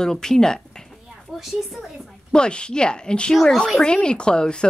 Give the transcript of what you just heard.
Little peanut. Yeah, well, she still is my peanut. Well, yeah, and she wears preemie clothes, so.